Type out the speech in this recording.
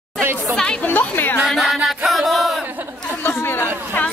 Komm noch mehr. Na, na, na, come on. Komm noch mehr.